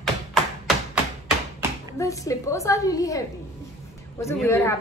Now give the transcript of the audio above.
The slippers are really heavy. What's a weird habit?